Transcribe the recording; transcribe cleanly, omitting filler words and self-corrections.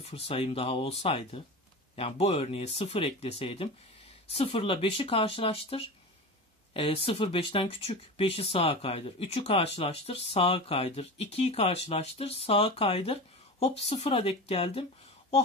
Sayım daha olsaydı, yani bu örneğe 0 ekleseydim, 0 ile 5'i karşılaştır. 0 5'ten küçük, 5'i sağa kaydır. 3'ü karşılaştır, sağa kaydır. 2'yi karşılaştır, sağa kaydır. Hop 0'a dek geldim. O